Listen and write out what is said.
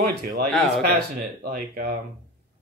Going to like he's passionate. Like.